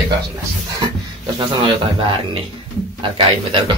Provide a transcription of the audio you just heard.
Sekaisin näissä. Jos mä sanon jotain väärin, niin älkää ihmetelkö.